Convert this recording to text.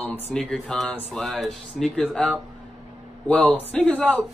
SneakerCon slash SNKRS app. Well, SNKRS app.